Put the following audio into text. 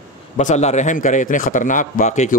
बस अल्लाह रहम करे इतने ख़तरनाक वाक़े के।